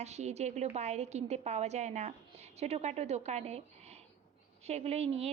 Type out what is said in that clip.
আসি, যেগুলো বাইরে কিনতে পাওয়া যায় না ছোটোখাটো দোকানে, সেগুলোই নিয়ে।